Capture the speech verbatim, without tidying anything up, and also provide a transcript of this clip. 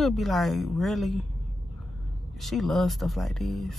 You'll be like, really? She loves stuff like this.